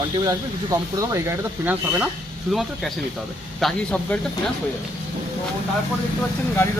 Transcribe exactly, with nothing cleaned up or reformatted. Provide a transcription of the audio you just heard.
On table আসবে, কিছু কম করে দেবো। এই গাড়িটা তো ফিনান্স হবে না, শুধুমাত্র ক্যাশে নিতে হবে। বাকি সব গাড়িতে ফিনান্স হয়ে যাবে। তো তারপরে দেখতে পাচ্ছেন গাড়ি।